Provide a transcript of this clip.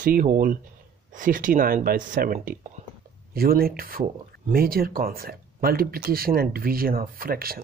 3 whole 69 by 70. Unit 4. Major concept. Multiplication and division of fraction.